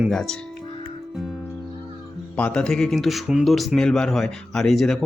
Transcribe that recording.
গাছ। পাতা থেকে কিন্তু সুন্দর স্মেল বার হয়। আর এই যে দেখো।